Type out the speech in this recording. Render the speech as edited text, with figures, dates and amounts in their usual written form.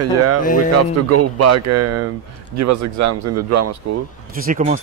Yeah, we have to go back and give us exams in the drama school. Tu sais comment.